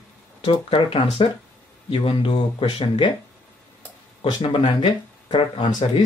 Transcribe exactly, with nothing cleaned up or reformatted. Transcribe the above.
So correct answer ಈ ಒಂದು ಕ್ವೆಶನ್ಗೆ, question number ನೈನ್ಗೆ correct answer is.